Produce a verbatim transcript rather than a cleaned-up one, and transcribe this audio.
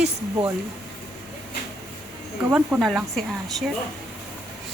Cheese ball. Gawan ko na lang si Asher.